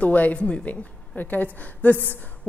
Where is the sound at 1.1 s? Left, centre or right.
Left.